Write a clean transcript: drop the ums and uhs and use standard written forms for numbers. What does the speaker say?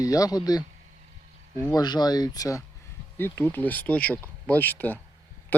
Ягоди вважаються. І тут листочок, бачите,